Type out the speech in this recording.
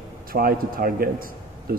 Try to target those